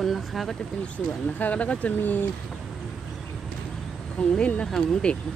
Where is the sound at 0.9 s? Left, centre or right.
Left.